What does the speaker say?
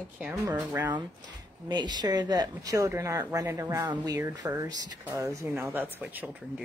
Camera around. Make sure that my children aren't running around weird first, because, you know, that's what children do.